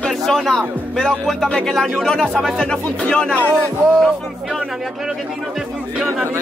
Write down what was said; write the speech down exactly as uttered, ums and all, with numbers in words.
Persona, me he dado cuenta de que las neuronas a veces no funcionan. No funcionan, ya claro que a ti no te funcionan.